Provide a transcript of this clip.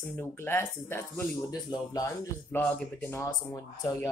Some new glasses. That's really what this little vlog. I'm just vlogging, but then I also want to tell y'all.